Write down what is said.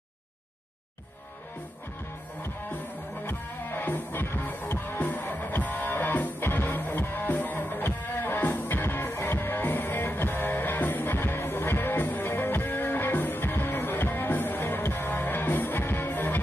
(no speech)